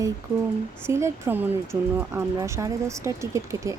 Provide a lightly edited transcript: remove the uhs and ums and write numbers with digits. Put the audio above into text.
আলাইকুম। সিলেট ভ্রমণের জন্য আমরা 10:30টার টিকিট কেটে।